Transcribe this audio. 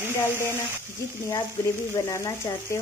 डाल देना, जितनी आप ग्रेवी बनाना चाहते।